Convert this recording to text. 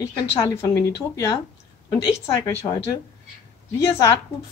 Ich bin Charlie von Minitopia und ich zeige euch heute, wie ihr Saatgut